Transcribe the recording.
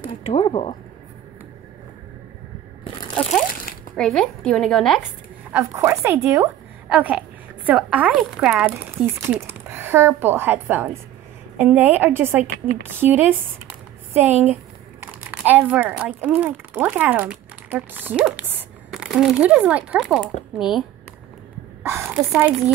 Adorable. Okay, Rayvn, do you want to go next? Of course I do. Okay, so I grabbed these cute purple headphones, and they are just like the cutest thing ever. Like, I mean, like, look at them. They're cute. I mean, who doesn't like purple? Me. Besides you.